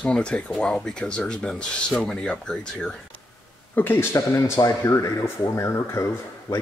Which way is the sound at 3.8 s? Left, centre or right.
Left.